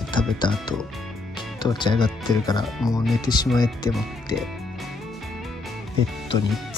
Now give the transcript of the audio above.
食べた後、血糖値上がってるからもう寝てしまえって思ってベッドに。